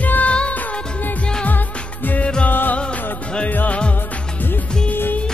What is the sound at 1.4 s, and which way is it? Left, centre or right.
Music, left.